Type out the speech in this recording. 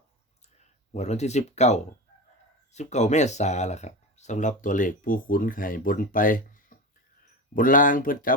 งวดวันที่ 19 เมษาล่ะครับสำหรับตัวเลขปู่ขุนไข่บนไป บนล่างเพิ่นจับ